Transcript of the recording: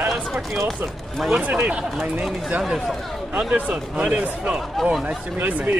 That's fucking awesome. What's your name? My name is Anderson. Anderson. My name is Flo. Oh, nice to meet you, man.